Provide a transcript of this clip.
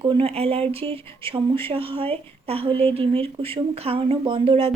কোনো অ্যালার্জির সমস্যা হয় তাহলে ডিমের কুসুম খাওয়ানো বন্ধ রাখবেন।